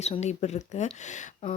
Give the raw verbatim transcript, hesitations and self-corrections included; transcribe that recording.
வந்து இப்படி இருக்குது.